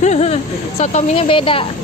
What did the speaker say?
Sotominya beda.